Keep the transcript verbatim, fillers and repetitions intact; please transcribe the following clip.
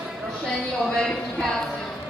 Proszeni o weryfikację.